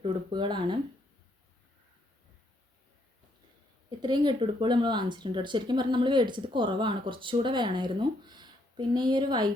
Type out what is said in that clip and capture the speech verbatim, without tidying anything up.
ഉടുപ്പുകളാണ്. ഇത്രയും കെട്ടുടുപ്പുകൾ നമ്മൾ വാങ്ങിച്ചിട്ടുണ്ട്. ശരിക്കും പറഞ്ഞാൽ നമ്മൾ മേടിച്ചത് കുറവാണ്, കുറച്ചുകൂടെ വേണമായിരുന്നു. പിന്നെ ഈ ഒരു വൈറ്റ്.